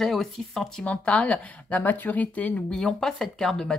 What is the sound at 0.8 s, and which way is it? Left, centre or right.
Speech, left.